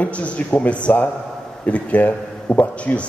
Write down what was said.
Antes de começar, ele quer o batismo.